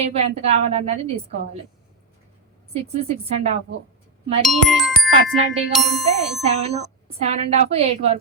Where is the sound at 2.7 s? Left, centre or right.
Right.